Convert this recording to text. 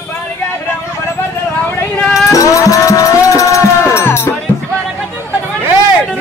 రాముడైనా.